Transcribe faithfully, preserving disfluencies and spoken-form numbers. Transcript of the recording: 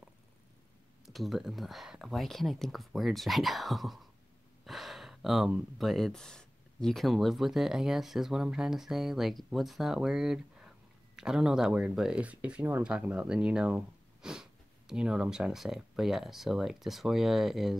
Why can't I think of words right now? Um, but it's, you can live with it, I guess, is what I'm trying to say. Like, what's that word? I don't know that word, but if, if you know what I'm talking about, then you know, you know what I'm trying to say. But yeah, so like dysphoria is